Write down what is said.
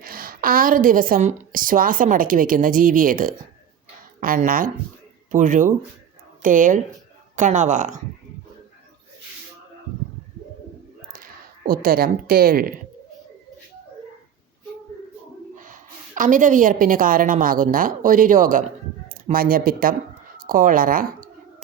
6 ദിവസം ശ്വാസമടക്കി വയ്ക്കുന്ന ജീവി ഏത്? അണ്ണാൻ, പുഴു, തേൾ, കണവ. ഉത്തരം തേൾ. അമിത വിയർപ്പിന് കാരണമാകുന്ന ഒരു രോഗം? മഞ്ഞപ്പിത്തം, കോളറ.